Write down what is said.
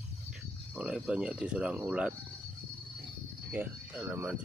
Mulai banyak diserang ulat ya tanaman.